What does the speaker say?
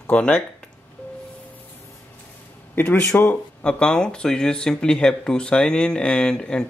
Connect. It will show account, so you just simply have to sign in and